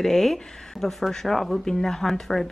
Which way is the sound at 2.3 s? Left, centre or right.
Centre.